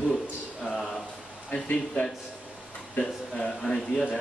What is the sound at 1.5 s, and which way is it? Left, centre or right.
Speech, left.